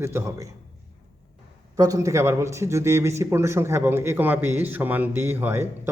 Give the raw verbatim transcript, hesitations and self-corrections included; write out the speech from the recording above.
হবে। প্রথম থেকে আবার বলছি, যদি এবিসি পূর্ণ সংখ্যা এবং এ কমা বি সমান ডি হয়।